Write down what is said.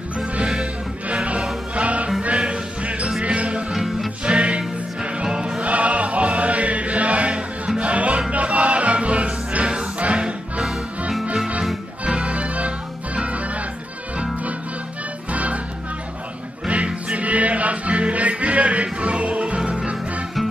Bringt sie mir das kühle Bier in Froh.